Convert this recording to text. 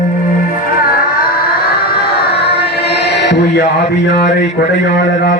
தூய ஆவியாரை கொடையாளராக.